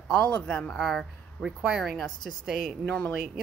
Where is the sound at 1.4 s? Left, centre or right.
Left.